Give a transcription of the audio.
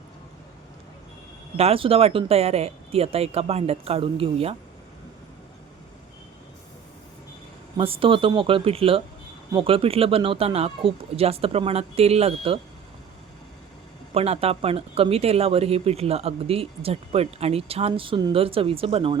डाळसुद्धा वाटून तयार आहे, ती आता एका भांड्यात काढून घेऊया. मस्त होतं मोकळं पिठलं. मोकळं पिठलं बनवताना खूप जास्त प्रमाणात तेल लागतं, पण आता आपण कमी तेलावर हे पिठलं अगदी झटपट आणि छान सुंदर चवीचं बनवणार.